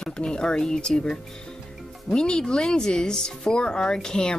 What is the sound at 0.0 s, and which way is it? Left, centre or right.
Speech, centre.